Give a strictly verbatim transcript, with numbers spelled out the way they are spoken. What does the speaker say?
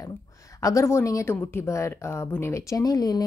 अगर वो नहीं है तो मुट्ठी भर भुने हुए चने ले लें।